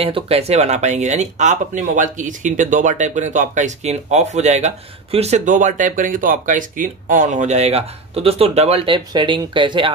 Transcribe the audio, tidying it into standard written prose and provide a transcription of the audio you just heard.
हैं तो कैसे बना पाएंगे, यानी आप अपने मोबाइल की स्क्रीन पे दो बार टैप करेंगे तो आपका स्क्रीन ऑफ हो जाएगा, फिर से दो बार टैप करेंगे तो आपका स्क्रीन ऑन हो जाएगा। तो दोस्तों double tap setting कैसे।